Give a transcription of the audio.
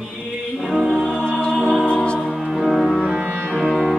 Меня.